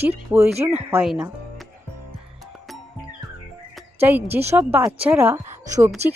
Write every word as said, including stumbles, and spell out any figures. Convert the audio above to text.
প্রয়োজন হয় না। তাই যেসব বাচ্চারা সবজি।